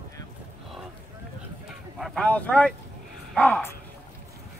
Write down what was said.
My piles right. Ah.